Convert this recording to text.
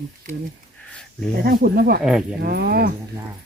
เขียน ไปทางพุ่นมาพ่อ เออเขียน อ๋อ มา